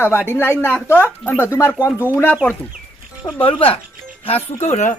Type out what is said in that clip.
વાઢીને line નાખતો અને બધું મારે કોમ જોવું ના પડતું. પણ બળુબા, હા, શું કહું ને?